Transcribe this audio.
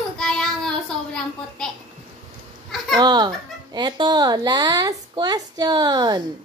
Kaya nga sobrang puti. Oh, eto, last question.